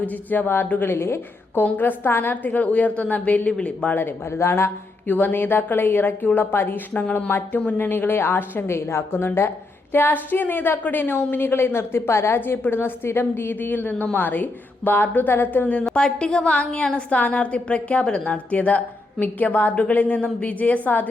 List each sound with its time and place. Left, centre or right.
0.0 s a woman's voice: left
1.6 s a woman's voice: left
4.3 s speech: left
5.0 s a woman's voice: left
7.5 s a woman's voice: left
7.8 s a woman's voice: left
8.6 s a woman's voice: left
15.6 s a woman's voice: left
15.9 s a woman's voice: centre; by 21.1 s left